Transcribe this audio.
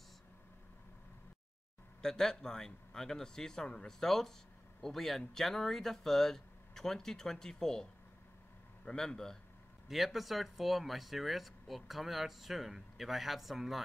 The deadline I'm gonna see some results will be on January the 3rd, 2024. Remember, the episode 4 of my series will come out soon if I have some luck.